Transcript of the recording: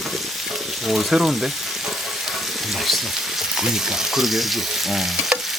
오, 새로운데? 맛있어. 보니까. 그러게. 그지? 어.